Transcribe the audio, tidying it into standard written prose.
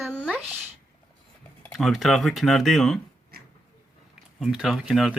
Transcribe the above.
Ama bir tarafı kenar değil onun. Onun bir tarafı kenar değil.